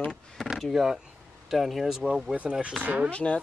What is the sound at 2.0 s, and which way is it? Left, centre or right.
Speech, centre.